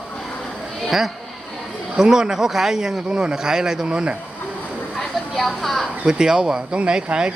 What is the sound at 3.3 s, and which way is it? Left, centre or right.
Speech, centre.